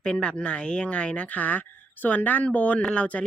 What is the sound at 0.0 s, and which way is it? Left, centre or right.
Speech, centre.